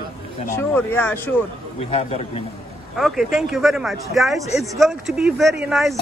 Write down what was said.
Than online. Yeah, sure. We have that agreement. Okay, thank you very much. Guys, it's going to be very nice.